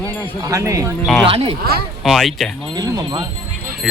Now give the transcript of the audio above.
ಆನೆ. ಹಾಂ. ಆನೆ. ಹಾಂ, ಐತೆ. ಇಲ್ಲ ಮಮ್ಮ.